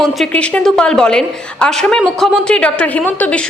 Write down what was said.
মন্ত্রী কৃষ্ণেন্দু পাল বলেন, আসামের মুখ্যমন্ত্রী ডক্টর হিমন্ত বিশ্ব।